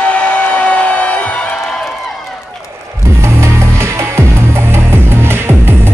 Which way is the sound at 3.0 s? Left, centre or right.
Right.